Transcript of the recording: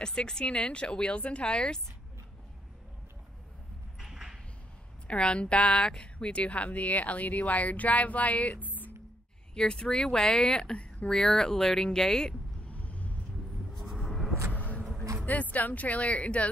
16-inch wheels and tires. Around back, we do have the LED wired drive lights, your three-way rear loading gate. This dump trailer does